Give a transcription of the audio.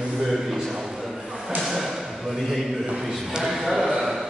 Burpees out. I bloody hate burpees.